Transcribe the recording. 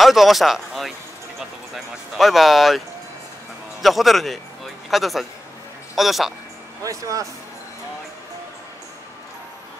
ありがとうございました。はい、ありがとうございました。バイバイ。じゃあホテルに帰ってください。ありがとうございました。応援してます。